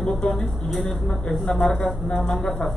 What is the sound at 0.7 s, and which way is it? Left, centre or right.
A man's voice, centre.